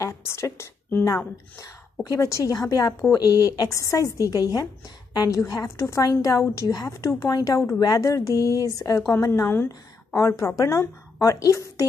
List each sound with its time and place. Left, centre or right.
0.0 s a sound: left
1.0 s a woman's voice: left
5.5 s speech: left
6.4 s speech: left